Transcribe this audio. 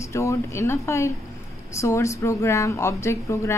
Stored in a file. Source program, object program.